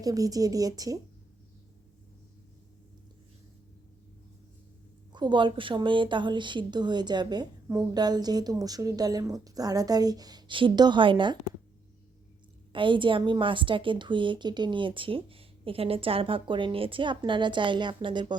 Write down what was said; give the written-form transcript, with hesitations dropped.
ভিজিয়ে দিয়েছি। খুব অল্প সময়ে তাহলে সিদ্ধ হয়ে যাবে। মুগ ডাল যেহেতু মুসুরির ডালের মতো তাড়াতাড়ি সিদ্ধ হয় না। এই যে আমি মাছটাকে ধুয়ে কেটে নিয়েছি, এখানে 4 ভাগ করে নিয়েছি। আপনারা চাইলে আপনাদের